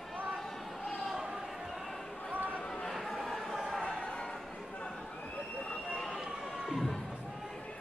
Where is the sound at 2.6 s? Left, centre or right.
Centre.